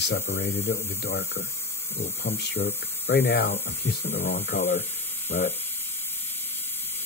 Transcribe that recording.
Separated, it'll be darker. A little pump stroke. Right now, I'm using the wrong color, but.